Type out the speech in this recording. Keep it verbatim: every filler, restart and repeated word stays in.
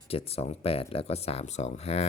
เจ็ดสองแปด แล้วก็ สามสองห้า